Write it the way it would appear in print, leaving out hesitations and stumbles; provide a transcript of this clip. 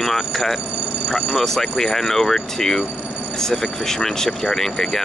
Cut, most likely heading over to Pacific Fisherman Shipyard Inc. again.